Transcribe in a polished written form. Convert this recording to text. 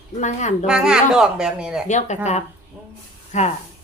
มางานดอง มางานดองแบบนี้แหละ เดี๋ยวก็กลับ ค่ะ